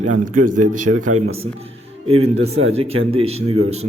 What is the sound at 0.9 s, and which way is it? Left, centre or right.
Speech, right.